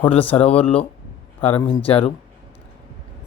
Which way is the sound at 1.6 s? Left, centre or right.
Left.